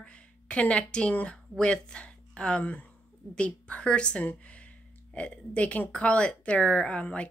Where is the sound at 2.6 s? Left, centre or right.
Left.